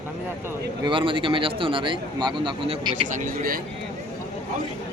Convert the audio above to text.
व्यवहारमध्ये कमी जास्त होणार आहे. मागून दाखवून द्या, खूप अशी चांगली जोडी आहे.